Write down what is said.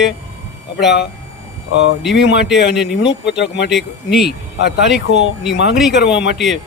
આપણા ડીવી માટે અને નિમણૂક પત્રક માટેની આ તારીખોની માંગણી કરવા માટે.